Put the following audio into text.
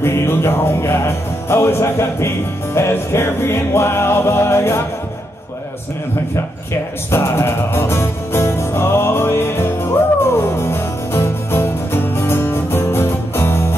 Real gone guy. I wish I could be as carefree and wild, but I got class and I got cat style. Oh yeah. Woo!